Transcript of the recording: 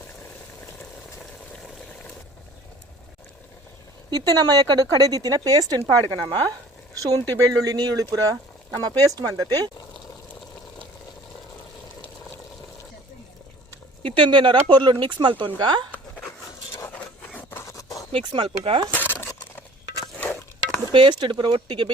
ಇತ್ತೆ ನಮ್ಮ ಎಕಡೆ ಕಡೆದಿತ್ತಿನ ಪೇಸ್ಟ್ ಪಾಡ್ಗ ನಮ್ಮ ಶುಂಠಿ, ಬೆಳ್ಳುಳ್ಳಿ, ನೀರುಳ್ಳಿ ಪೂರ ನಮ್ಮ ಪೇಸ್ಟ್ ಮಂದತೆ. ಇತ್ತೆಂದೇನಾರ ಪೊರ್ಲು ಮಿಕ್ಸ್ ಮಲ್ತೊನ್ಗ, ಮಿಕ್ಸ್ ಮಲ್ಪುಗ. ಪೇಸ್ಟ್ ಪೂರ ಒಟ್ಟಿಗೆ.